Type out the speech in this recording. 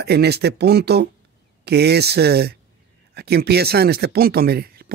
En este punto que es, aquí empieza en este punto, mire.